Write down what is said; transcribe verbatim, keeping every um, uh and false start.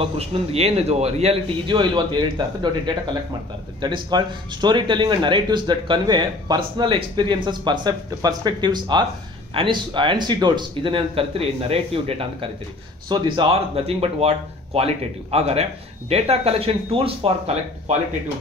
ಕೃಷ್ಣಂದು ಏನಿದು ರಿಯಾಲಿಟಿ ಇದೆಯೋ ಇಲ್ವೋ ಅಂತ ಹೇಳ್ತಾ ಇರ್ತಾರೆ. ಡೇಟಾ ಕಲೆಕ್ಟ್ ಮಾಡ್ತಾ ಇರ್ತಾರೆ. That is called story telling and narratives that convey personal experiences, percept perspectives or anis anecdotes. ಇದನ್ನೇನು ಕರಿತೀರಿ? ನರೇಟಿವ್ ಡೇಟಾ ಅಂತ ಕರಿತೀರಿ. So this are nothing but what? Qualitative. ಹಾಗಾದ್ರೆ data collection tools for collect qualitative.